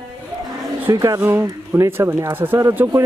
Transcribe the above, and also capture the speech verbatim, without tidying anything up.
स्वीकार्नु हुनेछ भन्ने आशा छ। र जो कोही।